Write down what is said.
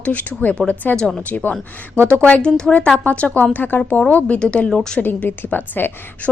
অতিষ্ঠ হয়ে পড়েছে জনজীবন। গত কয়েকদিন ধরে তাপমাত্রা কম থাকার পরও বিদ্যুতের লোডশেডিং বৃদ্ধি পাচ্ছে।